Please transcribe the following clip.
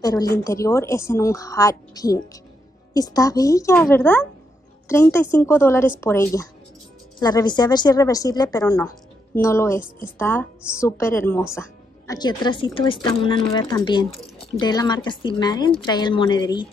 Pero el interior es en un hot pink. Está bella, ¿verdad? $35 por ella. La revisé a ver si es reversible, pero no, no lo es. Está súper hermosa. Aquí atrásito está una nueva también de la marca Steve Madden. Trae el monederito.